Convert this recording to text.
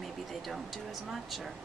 Maybe they don't do as much, or?